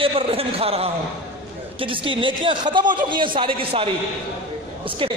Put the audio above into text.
पर रहम खा रहा हूं कि जिसकी नेकियां खत्म हो चुकी हैं सारी की सारी, उसके।